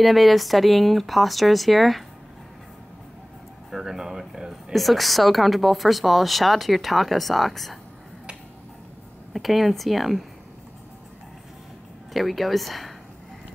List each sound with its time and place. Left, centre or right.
0.0 s speech: centre
3.7 s speech: centre
9.3 s speech: centre
12.1 s speech: centre